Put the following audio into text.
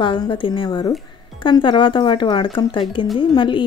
భాగంగా తినేవారు. కానీ తర్వాత వాటి వాడకం తగ్గింది. మళ్ళీ.